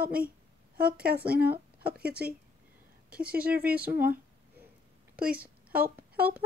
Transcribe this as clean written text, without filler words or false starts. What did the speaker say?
Help me. Help Kathleen out. Help Kitsy. Kitsy's review some more. Please, help, help.